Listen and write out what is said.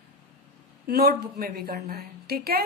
Notebook में भी करना है, ठीक है।